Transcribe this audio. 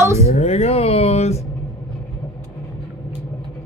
Here it goes.